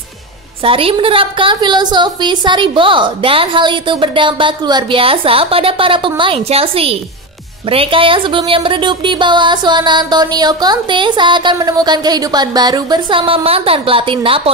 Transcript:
Sarri menerapkan filosofi Sarriball dan hal itu berdampak luar biasa pada para pemain Chelsea. Mereka yang sebelumnya meredup di bawah asuhan Antonio Conte seakan menemukan kehidupan baru bersama mantan pelatih Napoli.